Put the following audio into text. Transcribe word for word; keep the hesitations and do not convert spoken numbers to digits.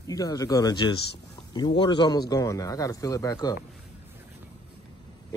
You guys are gonna just, your water's almost gone now. I gotta fill it back up.